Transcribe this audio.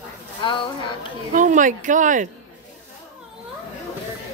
Oh, how cute. Oh my God.